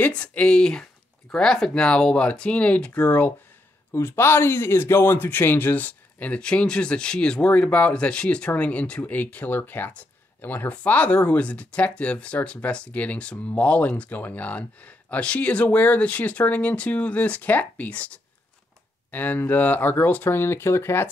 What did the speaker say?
It's a graphic novel about a teenage girl whose body is going through changes, and the changes that she is worried about is that she is turning into a killer cat. And when her father, who is a detective, starts investigating some maulings going on, she is aware that she is turning into this cat beast. And our girl's turning into killer cats.